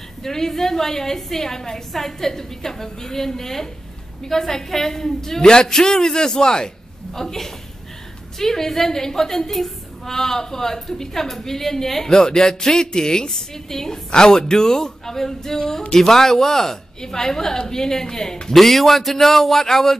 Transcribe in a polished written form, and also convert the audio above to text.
The reason why I say I'm excited to become a billionaire because I can do. There are three reasons why. Okay. Three reasons, the important things for to become a billionaire. No, there are three things. Three things I would do I will do if I were. If I were a billionaire. Do you want to know what I will